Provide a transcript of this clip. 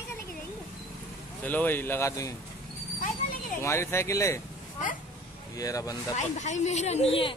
चलो भाई लगा देंगे। तुम्हारी साइकिल है? ये रहा बंदा। भाई मेरा नहीं है।